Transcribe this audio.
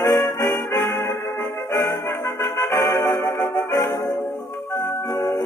(no speech)